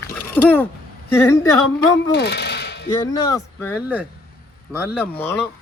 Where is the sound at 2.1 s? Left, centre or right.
Left.